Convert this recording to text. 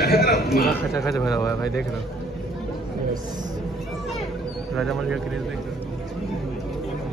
पूरा खचाखच भरा हुआ है भाई, देख रहे हो। राजामौली का क्रेज देख रहे हो।